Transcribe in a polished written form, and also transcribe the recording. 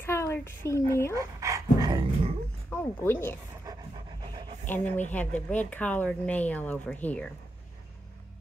Collared female. Oh, goodness. And then we have the red collared male over here.